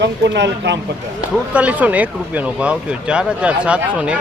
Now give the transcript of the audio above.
કંકુના કામ પતા. 4701 રૂપિયાનો ભાવ થયો, 4701.